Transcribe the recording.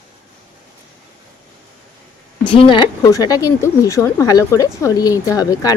ঝিঙার খোসাটা কিন্তু ভীষণ ভালো করে ছড়িয়ে নিতে হবে, কারণ